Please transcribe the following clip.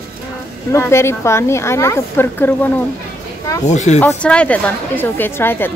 Look very funny. I like a burger one. Oh, try that one. It's okay. Try that.